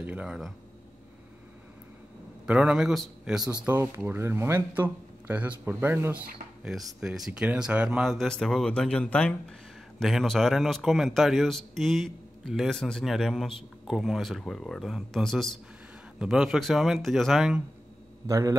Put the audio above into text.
Yo la verdad. Pero bueno, amigos, eso es todo por el momento. Gracias por vernos. Si quieren saber más de este juego Dungeon Time, déjenos saber en los comentarios y les enseñaremos cómo es el juego, ¿verdad? Entonces, nos vemos próximamente. Ya saben, darle like.